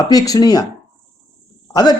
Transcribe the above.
ಅಪೇಕ್ಷಣೀಯ. ಅದಕ್ಕೆ.